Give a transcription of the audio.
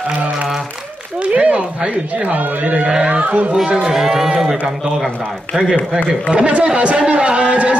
希望睇完之後，你哋嘅歡呼聲、你哋嘅掌聲會更多更大。Thank you，thank you。咁啊，真係大聲啲啦，掌聲！